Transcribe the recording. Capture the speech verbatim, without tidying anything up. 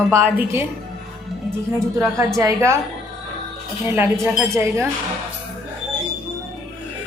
বাঁ দিকে যেখানে জুতো রাখার জায়গা, এখানে লাগেজ রাখার জায়গা।